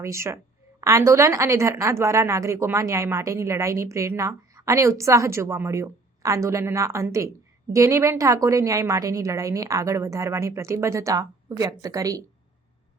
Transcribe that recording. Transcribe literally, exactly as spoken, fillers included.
આવી છે. આંદોલન અને ધરણા દ્વારા નાગરિકોમાં ન્યાય માટેની લડાઈની પ્રેરણા અને ઉત્સાહ જોવા મળ્યો. આંદોલનના અંતે ગેનીબેન ઠાકોરે ન્યાય માટેની લડાઈને આગળ વધારવાની પ્રતિબદ્ધતા વ્યક્ત કરી.